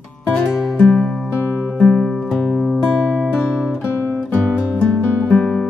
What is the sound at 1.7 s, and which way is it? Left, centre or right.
Music, centre.